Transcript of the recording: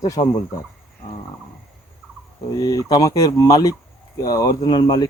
সম্বল তার। তো এই তামাকের মালিক, অরিজিনাল মালিক।